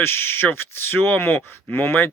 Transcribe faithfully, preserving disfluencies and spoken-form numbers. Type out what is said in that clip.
Що в цьому моменті.